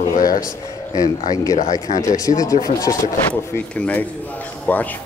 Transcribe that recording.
Relaxed, and I can get eye contact. See the difference just a couple of feet can make? Watch.